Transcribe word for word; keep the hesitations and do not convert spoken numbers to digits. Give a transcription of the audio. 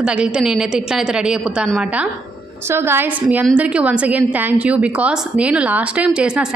తగిలితే నేనైతే ఇట్లనైతే రెడీ అయిపోతాను అనమాట. సో గాయస్, మీ అందరికీ once again thank you, because నేను లాస్ట్ టైం చేసిన.